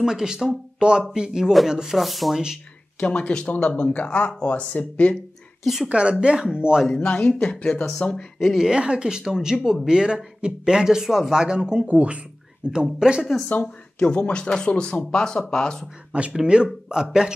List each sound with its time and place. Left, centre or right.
0.0 s speech: centre
2.0 s speech: centre
3.0 s speech: left
5.1 s a sound: centre
5.9 s speech: right
7.1 s speech: left
8.4 s speech: centre
8.6 s speech: centre
13.9 s speech: centre
16.1 s speech: right